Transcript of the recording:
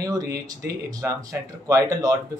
You reach the exam center quite a lot.